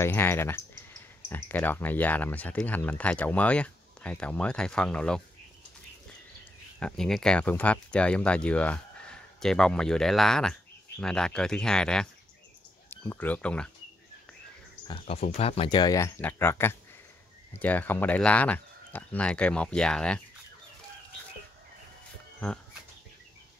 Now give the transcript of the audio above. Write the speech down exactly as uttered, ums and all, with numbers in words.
Cây hai rồi nè. À, cây đọt này già là mình sẽ tiến hành mình thay chậu mới á, thay chậu mới, thay phân nào luôn. À, những cái cây mà phương pháp chơi chúng ta vừa chơi bông mà vừa để lá nè, nay ra cây thứ hai rồi á, mất rượt luôn nè. À, còn phương pháp mà chơi đặt rật á, chơi không có để lá nè, nay cây một già rồi á. Đó.